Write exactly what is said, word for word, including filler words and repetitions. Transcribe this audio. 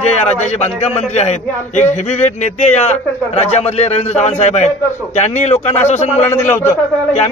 जे या राज्याचे बांधकाम मंत्री आहेत, एक हेवीवेट नेते या राज्यामधले रवींद्र चव्हाण साहेब आहेत, त्यांनी लोकांना आश्वासन मुलांना दिलं होतं की आम्ही.